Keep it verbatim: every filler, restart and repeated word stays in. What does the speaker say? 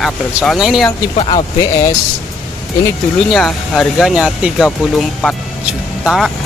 April. Soalnya ini yang tipe A B S ini dulunya harganya tiga puluh empat juta.